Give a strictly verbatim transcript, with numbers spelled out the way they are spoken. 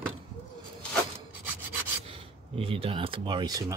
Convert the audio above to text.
You don't have to worry too much.